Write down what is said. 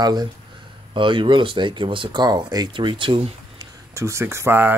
Your real estate, give us a call, 832-265.